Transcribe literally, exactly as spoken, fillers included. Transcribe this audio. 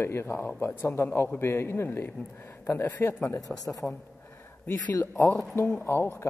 Ihre Arbeit, sondern auch über ihr Innenleben, dann erfährt man etwas davon, wie viel Ordnung auch